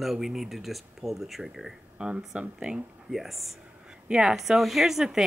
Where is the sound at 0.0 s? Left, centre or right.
Centre.